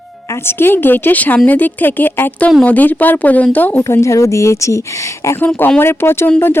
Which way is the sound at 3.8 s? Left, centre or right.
Left.